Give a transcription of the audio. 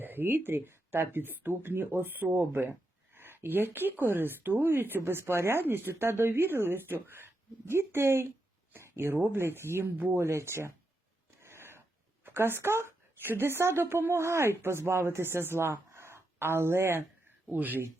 Хитрі та підступні особи, які користуються безпорядністю та довірливістю дітей і роблять їм боляче. В казках чудеса допомагають позбавитися зла, але у житті.